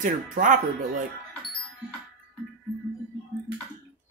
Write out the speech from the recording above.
Considered proper, but like.